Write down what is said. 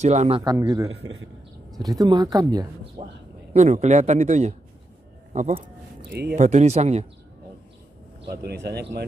Cilanakan gitu. Jadi itu makam ya. Ngono kelihatan itunya. Apa? Iya. Batu nisannya. Batu nisannya kemarin.